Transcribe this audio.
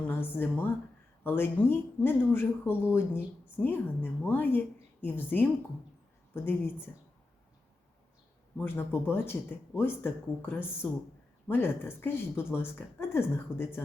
У нас зима, але дні не дуже холодні, снігу немає, і взимку, подивіться, можна побачити ось таку красу. Малята, скажіть, будь ласка, а де знаходиться